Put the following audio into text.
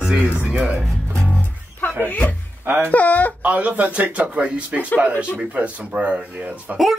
Sí, señor. Puppy. I love that TikTok where you speak Spanish and we put a sombrero on you. It's fucking.